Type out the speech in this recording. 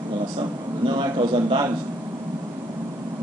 Relação? Não é causalidade?